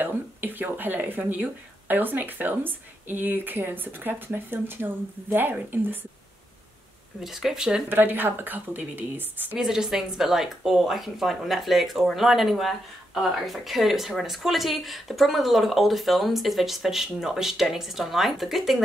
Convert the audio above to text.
Film. If you're new, I also make films. You can subscribe to my film channel there and in the description. But I do have a couple DVDs. These are just things that like, or I can find on Netflix or online anywhere. Or if I could, it was horrendous quality. The problem with a lot of older films is they just don't exist online. The good thing